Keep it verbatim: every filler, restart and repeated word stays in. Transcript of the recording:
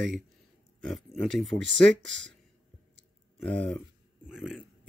Uh, nineteen forty-six. Uh, wait a minute.